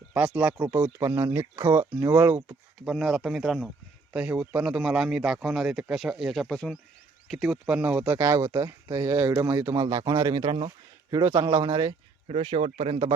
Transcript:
5 लाख रुपये उत्पन्न, निव्वळ उत्पन्न राहतं मित्रांनो. तर हे उत्पन्न तुम्हाला आम्ही दाखवणार आहे, ते कशा याच्यापासून किती उत्पन्न होतं, काय होतं, तर या व्हिडिओमध्ये तुम्हाला दाखवणार आहे मित्रांनो. व्हिडिओ चांगला होणार आहे, व्हिडिओ शेवटपर्यंत.